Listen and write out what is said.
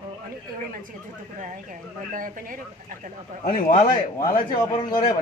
अनि एउटै मान्छेको झुटो कुरा आयो क्या, मैले लगाए पनि अरे अर्काले। अनि उहाँलाई चाहिँ अपहरण गरे।